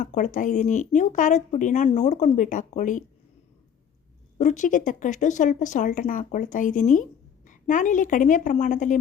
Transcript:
ಹಾಕ್ಕೊಳ್ತಾ ಇದ್ದೀನಿ. ನೀವು ಖಾರದ ಪುಡಿನ ನೋಡ್ಕೊಂಡು ಬಿಟ್ಟು ಹಾಕ್ಕೊಳ್ಳಿ. ರುಚಿಗೆ ತಕ್ಕಷ್ಟು ಸ್ವಲ್ಪ ಸಾಲ್ಟನ್ನು ಹಾಕ್ಕೊಳ್ತಾ ಇದ್ದೀನಿ. ನಾನಿಲ್ಲಿ ಕಡಿಮೆ ಪ್ರಮಾಣದಲ್ಲಿ.